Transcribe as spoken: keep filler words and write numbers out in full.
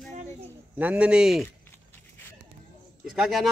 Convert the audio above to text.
नंदिनी। इसका क्या नाम?